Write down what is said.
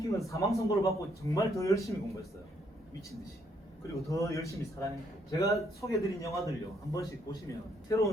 킹은 사망 선고를 받고 정말 더 열심히 공부했어요. 미친 듯이. 그리고 더 열심히 사랑했고, 제가 소개해드린 영화들요, 한 번씩 보시면 새로운